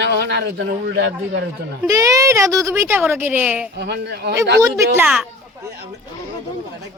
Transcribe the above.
ওহন আর হইতো না, উল্টা দুইবার হইতো না। দে দাদু, তুমি এটা করো কি রে? এই ভূত বিতলা।